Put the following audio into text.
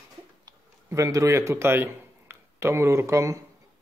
Wędruje tutaj tą rurką.